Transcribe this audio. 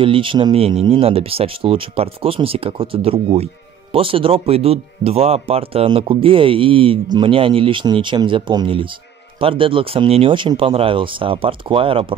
Личное мнение, не надо писать, что лучший парт в космосе какой-то другой. После дропа идут два парта на кубе, и мне они лично ничем не запомнились. Парт Дедлокса мне не очень понравился, а парт Квайра